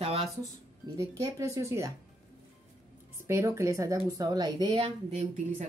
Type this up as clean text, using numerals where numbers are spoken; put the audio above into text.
Portavasos, mire qué preciosidad. Espero que les haya gustado la idea de utilizar.